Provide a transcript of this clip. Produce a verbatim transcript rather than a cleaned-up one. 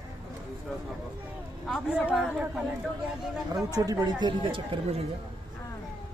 आपने बताया। अरे वो छोटी बड़ी थैली के चक्कर में रह गया।